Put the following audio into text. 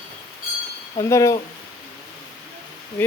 అందరూ.